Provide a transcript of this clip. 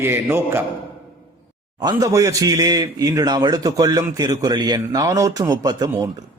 நோக்கம். அந்த முயற்சியிலே இன்று நாம் எடுத்துக்கொள்ளும் திருக்குறள் எண் 433.